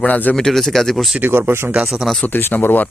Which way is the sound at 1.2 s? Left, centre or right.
Right.